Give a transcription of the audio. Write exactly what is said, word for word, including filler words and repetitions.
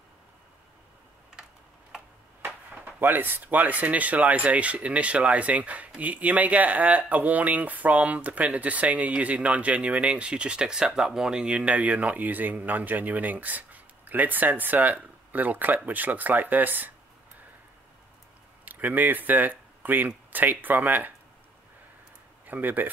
While it's while it's initialization initializing, you, you may get a, a warning from the printer just saying you're using non-genuine inks. You just accept that warning. You know you're not using non-genuine inks. Lid sensor, little clip which looks like this. Remove the green tape from it. Can be a bit